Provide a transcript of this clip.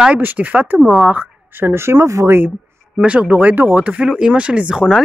היא בשטיפת המוח שאנשים עוברים במשך דורי דורות, אפילו אימא שלי זיכרונה.